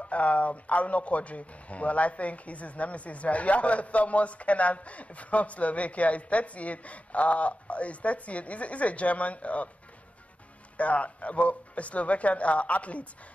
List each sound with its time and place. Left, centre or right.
0.0 s speech: left
10.8 s speech: left